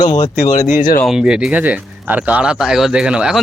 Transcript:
ভর্তি করে দিয়েছে রং দিয়ে, ঠিক আছে? আর কারা তা একবার দেখে নাও এখন।